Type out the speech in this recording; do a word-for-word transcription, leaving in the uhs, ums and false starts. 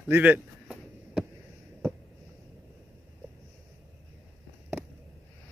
Leave it.